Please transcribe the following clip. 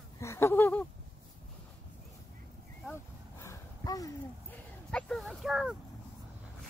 Let's go, let's go.